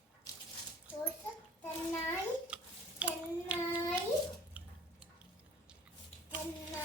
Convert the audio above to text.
ದೋಸೆ ಚೆನ್ನಾಗಿ ಚೆನ್ನಾಗಿ.